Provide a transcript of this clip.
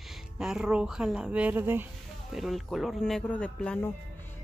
La roja, la verde, pero el color negro de plano.